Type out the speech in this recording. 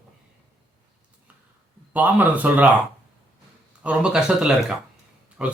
பாமரன் சொல்கிறான், அவன் ரொம்ப கஷ்டத்தில் இருக்கான். அவன்.